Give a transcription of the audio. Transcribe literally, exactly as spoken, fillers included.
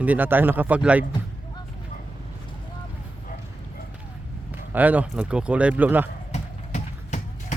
Hindi na tayo nakapag-live. Ayan oh, nagkukulay blue na.